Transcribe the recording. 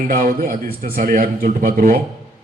இரண்டாவது அதிர்ஷ்டசாலி யாருன்னு சொல்லிட்டு பார்த்துருவோம்.